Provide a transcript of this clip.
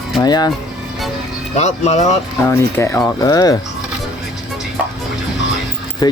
มายัง ครับมาแล้วครับ เอานี่แกะออกเออ